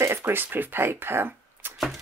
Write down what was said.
Bit of greaseproof paper.